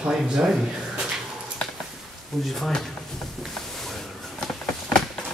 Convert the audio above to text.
High anxiety. What did you find?